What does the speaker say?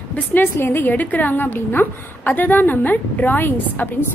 பிஸ்னஸ்லேருந்து எடுக்கிறாங்க அப்படின்னா அதை தான் நம்ம டிராயிங்ஸ் அப்படின்னு.